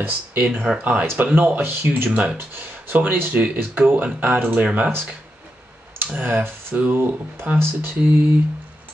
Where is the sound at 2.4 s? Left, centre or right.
Right.